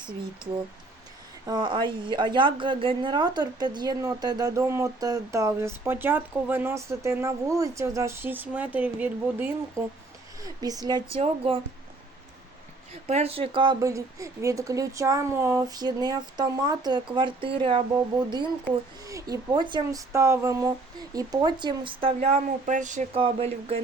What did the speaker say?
Світло. А як генератор під'єднувати додому, то так же. Спочатку виносити на вулицю за 6 метрів від будинку. Після цього перший кабель відключаємо вхідний автомат квартири або будинку і потім ставимо, і потім вставляємо перший кабель в генератор.